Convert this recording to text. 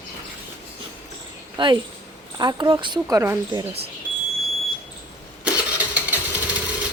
અય, આ ક્રોક્સ શું કરવાનું પહેરોસ?